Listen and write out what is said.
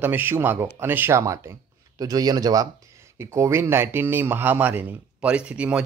તમે શું માગો અને શા માટે? તો જોઈએ એનો જવાબ કે કોવિડ-19ની મહામારીની પરિસ્થિતિમાં.